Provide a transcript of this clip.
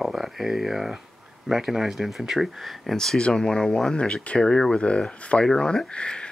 Call that a mechanized infantry. In CZone 101, there's a carrier with a fighter on it.